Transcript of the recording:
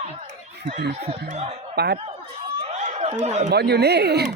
ปัด บอลอยู่นี่